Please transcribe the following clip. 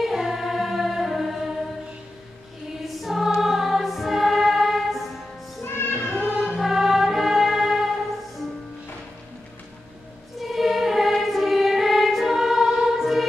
Qui sans cesse sous caresse. Dire, dire,